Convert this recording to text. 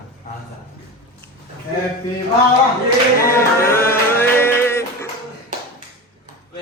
Happy.